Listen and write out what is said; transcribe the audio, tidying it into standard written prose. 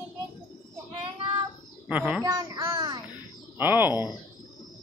Turn off, turn on. Oh.